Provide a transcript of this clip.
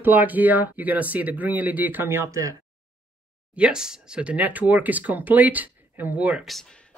Plug here, you're gonna see the green LED coming up there. Yes, so the network is complete and works.